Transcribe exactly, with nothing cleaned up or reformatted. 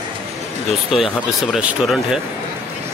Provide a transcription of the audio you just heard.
दोस्तों यहाँ पे सब रेस्टोरेंट है।